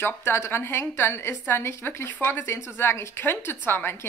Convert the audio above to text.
Job da dran hängt, dann ist da nicht wirklich vorgesehen zu sagen, ich könnte zwar mein Kind